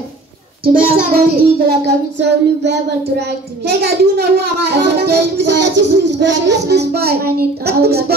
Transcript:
Today I'm going to eat like a so will you be able to write me? Hey guy, do you know who am I? I can tell you Jesus boy. Find it out.